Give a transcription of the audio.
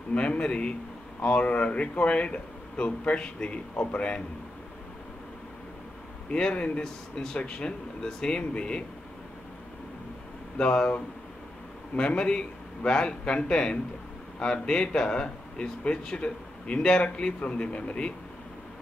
Memory are required to fetch the operand. Here in this instruction, the same way, the memory content or data is fetched indirectly from the memory.